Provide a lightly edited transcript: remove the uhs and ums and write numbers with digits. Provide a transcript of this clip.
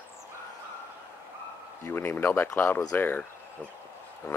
You wouldn't even know that cloud was there.